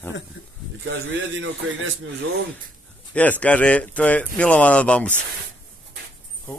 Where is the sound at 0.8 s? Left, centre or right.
Right.